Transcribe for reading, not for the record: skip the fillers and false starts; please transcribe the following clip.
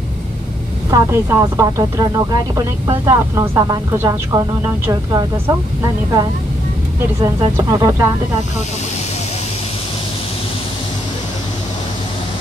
साथै जहाजबाट उत्रनु अगाडि पुनः एकपल्ट आफ्नो सामानको जाँच गर्नुहुन अनुरोध गर्दछौँ। धन्यवाद। Ladies and gentlemen, we have landed at.